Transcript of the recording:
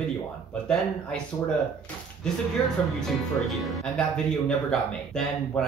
Video on, but then I sorta disappeared from YouTube for a year, and that video never got made. Then when